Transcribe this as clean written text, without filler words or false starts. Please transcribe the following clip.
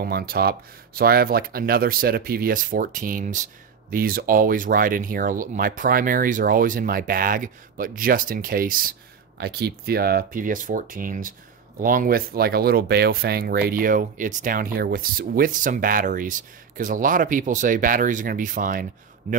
On top. So I have like another set of PVS 14s. These always ride in here. My primaries are always in my bag, but just in case, I keep the PVS 14s along with like a little Baofeng radio. It's down here with some batteries, because a lot of people say batteries are going to be fine.